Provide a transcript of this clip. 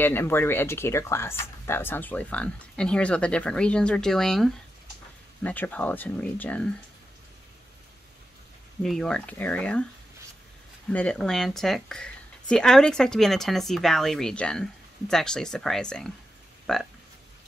An embroidery educator class. That sounds really fun. And here's what the different regions are doing. Metropolitan region, New York area, Mid-Atlantic. See, I would expect to be in the Tennessee Valley region. It's actually surprising, but.